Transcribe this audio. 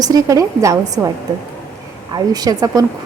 दुसरीकडे जावंसं वाटतं. आयुष्याचा पण.